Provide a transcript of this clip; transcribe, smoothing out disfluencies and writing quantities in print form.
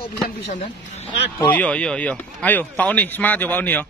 Pisan-pisan dan. Oh iya. Ayo, Pak Oni, semangat ya Pak Oni ya.